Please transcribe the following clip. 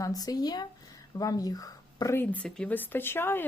Фінанси є, вам їх в принципі вистачає.